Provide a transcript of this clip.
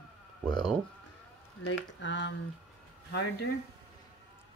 Well, Like, harder.